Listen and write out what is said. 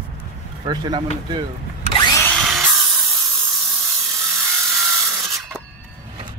First thing I'm gonna do.